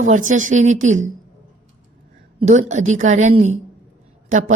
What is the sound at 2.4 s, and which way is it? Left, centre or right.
A woman's voice, right.